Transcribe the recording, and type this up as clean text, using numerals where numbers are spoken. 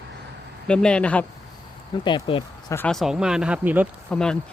เริ่มแรกนะครับ ตั้งแต่เปิดสาขา 2 มานะครับ มีรถประมาณ